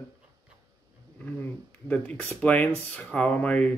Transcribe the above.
that explains how am I